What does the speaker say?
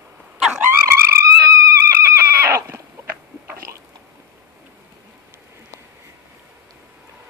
(no speech)